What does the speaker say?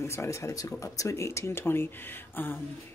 So I decided to go up to an 18-20.